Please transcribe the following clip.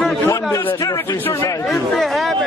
What does caricature mean? If they have